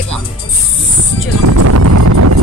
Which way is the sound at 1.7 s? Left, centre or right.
Right.